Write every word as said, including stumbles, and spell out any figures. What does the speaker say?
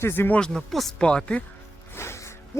Можна поспати.